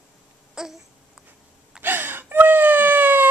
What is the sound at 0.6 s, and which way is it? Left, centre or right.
Babbling, centre.